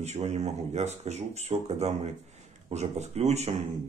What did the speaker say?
Ничего не могу. Я скажу все, когда мы уже подключим.